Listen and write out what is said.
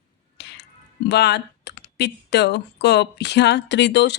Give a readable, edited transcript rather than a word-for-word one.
वात, पित्त, कफ ह्या त्रिदोष.